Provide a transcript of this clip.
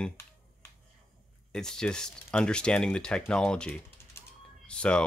It's just understanding the technology. So.